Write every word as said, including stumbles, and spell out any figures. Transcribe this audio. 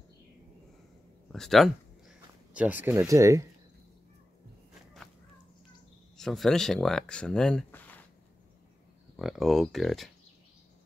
That's done. Just gonna do some finishing wax and then we're all good.